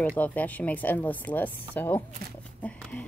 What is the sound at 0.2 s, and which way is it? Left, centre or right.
A woman's voice, centre.